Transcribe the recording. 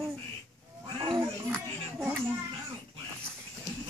Brand new and improved battle plan.